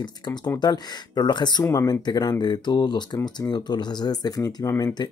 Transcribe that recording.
Identificamos como tal, pero la hoja es sumamente grande. De todos los que hemos tenido, todos los SSDs, definitivamente.